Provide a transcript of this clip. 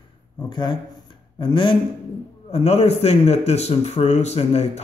Okay? And then another thing that this improves, and they